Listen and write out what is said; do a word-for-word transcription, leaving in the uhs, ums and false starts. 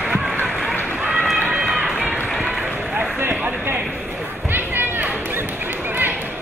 That's it, and again.